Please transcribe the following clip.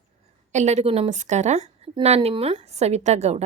ಎಲ್ಲರಿಗೂ ನಮಸ್ಕಾರ. ನಾನು ನಿಮ್ಮ ಸವಿತಾ ಗೌಡ.